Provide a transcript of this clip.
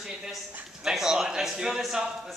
Appreciate this. Thanks a lot. Let's fill this up. Let's